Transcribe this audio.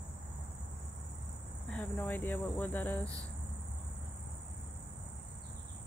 I have no idea what wood that is.